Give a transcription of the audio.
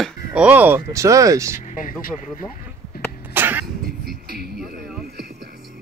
O, cześć! Mam dupę brudną?